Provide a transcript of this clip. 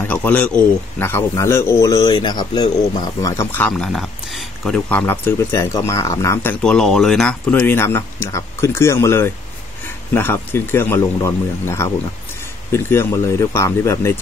เขาก็เลิกโอนะครับผมนะเลิกโอเลยนะครับเลิกโอมาประมาณค่ำๆนะครับก็ด้วยความรับซื้อเป็นแสนก็มาอาบน้ำแต่งตัวหล่อเลยนะเพื่อนๆพี่น้ำนะครับขึ้นเครื่องมาเลย นะครับขึ้นเครื่องมาลงดอนเมืองนะครับผมนะ ขึ้นเครื่องมาเลยด้วยความที่แบบใน